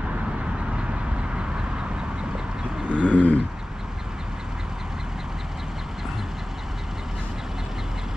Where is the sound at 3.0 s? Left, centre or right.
Left.